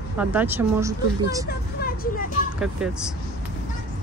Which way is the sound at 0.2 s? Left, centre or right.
Centre.